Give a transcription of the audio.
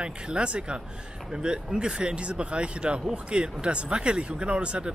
Ein Klassiker, wenn wir ungefähr in diese Bereiche da hochgehen und das wackelig, und genau das hat der